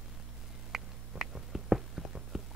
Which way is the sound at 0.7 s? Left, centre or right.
Centre.